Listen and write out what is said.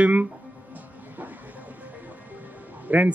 Ręce.